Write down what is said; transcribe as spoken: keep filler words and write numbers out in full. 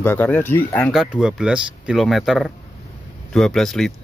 Bakarnya di angka dua belas kilometer, dua belas.